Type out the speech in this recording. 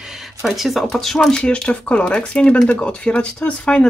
Słuchajcie, zaopatrzyłam się jeszcze w Colorex. Ja nie będę go otwierać. To jest fajne